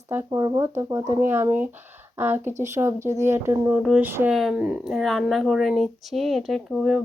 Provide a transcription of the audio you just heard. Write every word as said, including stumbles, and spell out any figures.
করব। তো প্রথমে আমি কিছু সবজি দিয়ে একটু নুডলস রান্না করে নিচ্ছি। এটা খুবই।